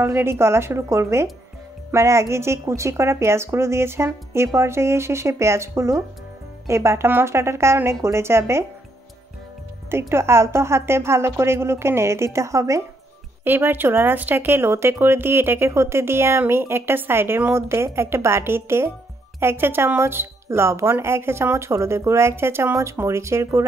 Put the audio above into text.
Already গলা শুরু করবে, মানে আগে যে কুচি করা পেঁয়াজগুলো দিয়েছেন এই পর্যায়ে এসে সে পেঁয়াজগুলো এই বাটা মশলাটার কারণে গলে যাবে। তো একটু আলতো হাতে ভালো করে এগুলোকে নেড়ে দিতে হবে। এবার চুলা আঁচটাকে লোতে করে দিয়ে এটাকে হতে দিয়ে আমি একটা সাইডের মধ্যে একটা বাটিতে 1 চা চামচ লবণ, 1 চা চামচ হলুদের গুঁড়ো, 1 চা চামচ মরিচের গুঁড়ো।